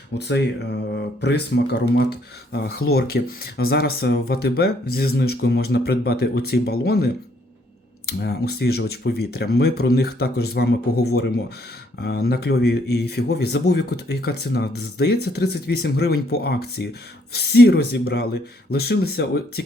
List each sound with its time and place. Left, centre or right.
0.1 s speech: left